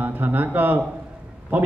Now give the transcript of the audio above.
ฐานะก็